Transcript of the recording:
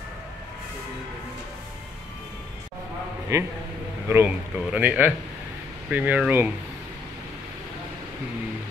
Room tur ani e, premier room.